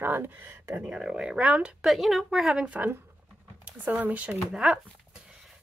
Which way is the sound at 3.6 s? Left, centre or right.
Right.